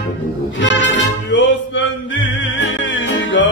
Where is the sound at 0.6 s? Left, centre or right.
Left.